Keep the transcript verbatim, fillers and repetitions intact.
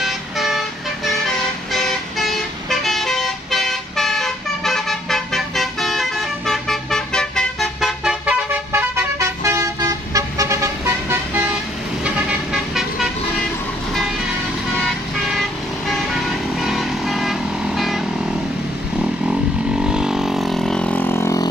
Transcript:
(no speech)